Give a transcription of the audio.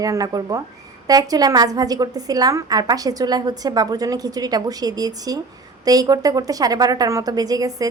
রান্না করব। তো এক চুলায় মাছ ভাজি করতেছিলাম, আর পাশে চুলায় হচ্ছে বাবুর জন্য খিচুড়িটা বসিয়ে দিয়েছি। তো এই করতে করতে 12:30টার মতো বেজে গেছে।